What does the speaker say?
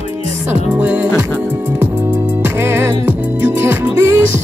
Somewhere, and you can be.